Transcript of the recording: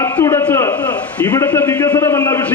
തച്ചുടച്ച് ഇവിടുത്തെ വികസനമല്ല വിഷയം.